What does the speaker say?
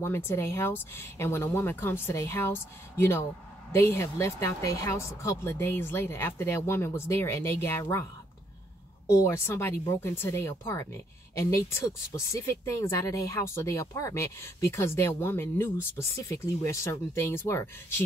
Woman to their house, and when a woman comes to their house, you know, they have left out their house a couple of days later after that woman was there and they got robbed, or somebody broke into their apartment and they took specific things out of their house or their apartment because that woman knew specifically where certain things were. She